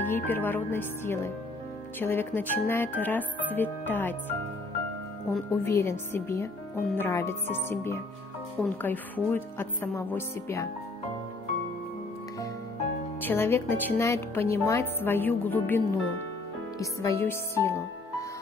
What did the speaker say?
Первородной силы. Человек начинает расцветать. Он уверен в себе, он нравится себе, он кайфует от самого себя. Человек начинает понимать свою глубину и свою силу.